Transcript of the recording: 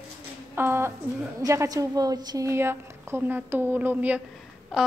Я хочу войти в комнату номер.